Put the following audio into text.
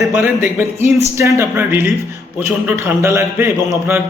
পারেন, দেখবেন ইনস্ট্যান্ট আপনার রিলিফ, প্রচণ্ড ঠান্ডা লাগবে এবং আপনার।